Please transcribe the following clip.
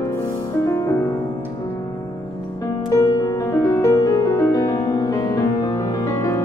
(no speech)